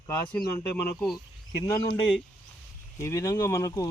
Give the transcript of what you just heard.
కాసిందంటే మనకు కింద నుండి ఈ విధంగా మనకు.